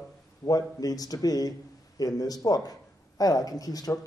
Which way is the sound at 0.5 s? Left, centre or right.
Left.